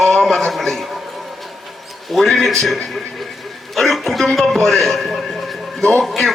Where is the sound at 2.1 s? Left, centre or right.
Centre.